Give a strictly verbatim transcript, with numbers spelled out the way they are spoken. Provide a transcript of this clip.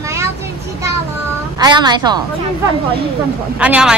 我们要进去到喽。啊，要买什么？御饭团，御饭团。啊，你要买。